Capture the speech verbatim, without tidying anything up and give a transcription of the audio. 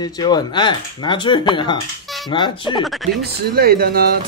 姐我很爱，拿去啊，拿去。零食类的呢？